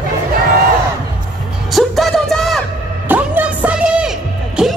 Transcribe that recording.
주가 조작, 경력 사기.